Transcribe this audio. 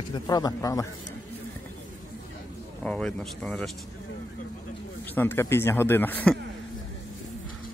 Правда? Правда. О, видно, що нарешті. Що не така пізня година.